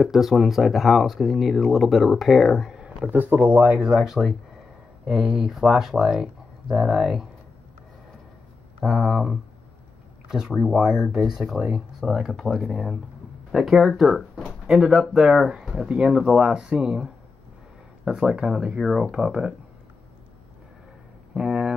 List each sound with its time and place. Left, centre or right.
0.0 s speech: centre
3.1 s speech: right
3.7 s speech: centre
8.8 s speech: centre
10.7 s speech: centre
21.4 s a sound: centre